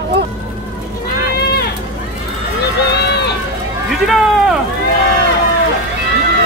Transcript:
유진아!